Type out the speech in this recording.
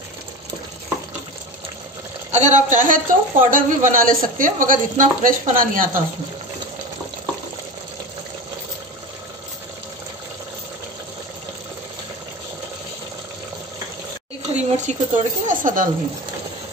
अगर आप चाहें तो पाउडर भी बना ले सकते हैं, मगर इतना फ्रेश बना नहीं आता उसमें। एक हरी मिर्ची को तोड़ के ऐसा डाल दिया।